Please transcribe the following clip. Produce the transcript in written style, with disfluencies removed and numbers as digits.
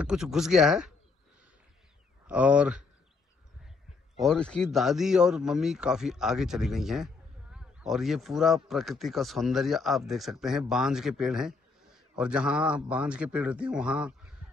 कुछ घुस गया है और इसकी दादी और मम्मी काफ़ी आगे चली गई हैं। और ये पूरा प्रकृति का सौंदर्य आप देख सकते हैं। बांज के पेड़ हैं और जहाँ बांज के पेड़ होते हैं वहाँ।